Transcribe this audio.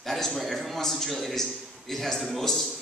That is where everyone wants to drill. It has the most